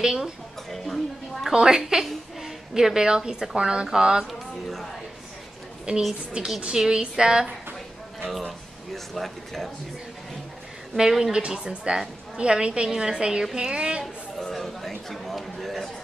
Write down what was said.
Corn. Corn. Get a big old piece of corn on the cob. Yeah. Any sticky, chewy stuff? I guess Laffy Taffy. Maybe we can get you some stuff. You have anything you want to say to your parents? Thank you, Mom and Dad.